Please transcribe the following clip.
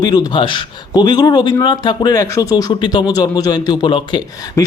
কবির উদ্ভাস। কবিগুরু রবীন্দ্রনাথ ঠাকুরের 164তম জন্মজয়ন্তী উপলক্ষে।